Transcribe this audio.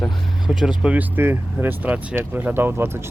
Хочу розповісти реєстрацію, як виглядав.